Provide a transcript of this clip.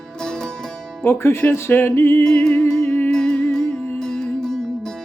O köşe senin.